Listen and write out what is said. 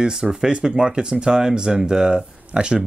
Or Facebook Market sometimes, and actually.